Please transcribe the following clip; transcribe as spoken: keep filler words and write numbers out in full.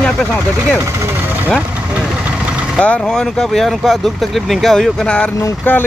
आपे साथे ठीक है। हाँ और होय नुका बया नुका दुख तकलीफ निंका हुयुग कना और नुका।